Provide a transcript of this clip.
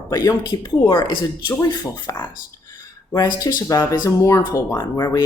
But Yom Kippur is a joyful fast, whereas Tishah B'Av is a mournful one where we